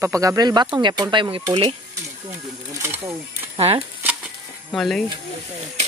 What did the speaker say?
Papa Gabriel, batong gyapon pa imong ipuli. Ha? Malay.